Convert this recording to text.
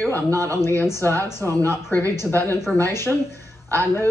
I'm not on the inside, so I'm not privy to that information. I know.